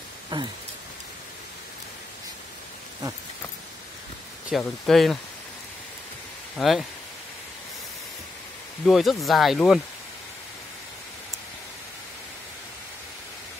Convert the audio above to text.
Trèo lên cây này. Đấy. Đuôi rất dài luôn.